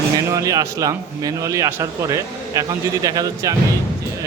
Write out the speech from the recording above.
manually আসলাম, manually আসার পরে এখন যদি দেখা যাচ্ছে আমি